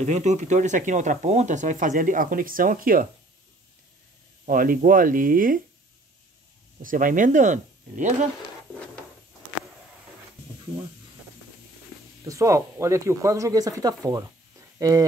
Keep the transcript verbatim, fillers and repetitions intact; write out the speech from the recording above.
Vem o interruptor desse aqui na outra ponta, você vai fazer a conexão aqui, ó. Ó, ligou ali, você vai emendando, beleza? Pessoal, olha aqui, eu quase joguei essa fita fora. É,